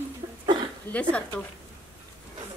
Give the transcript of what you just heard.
ले सर तो।